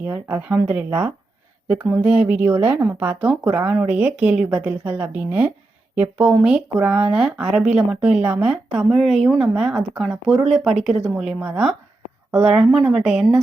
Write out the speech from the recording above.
அல்ஹம்துலில்லாஹ். இதுக்கு முந்தைய வீடியோவில் நம்ம பார்த்தோம் குர்ஆனுடைய கேள்வி பதில்கள் அப்படின்னு. எப்போவுமே குர்ஆனை அரபியில் மட்டும் இல்லாமல் தமிழையும் நம்ம அதுக்கான பொருளை படிக்கிறது மூலியமாக தான் அல்லாஹ் ரஹ்மான் நம்மள்ட்ட என்ன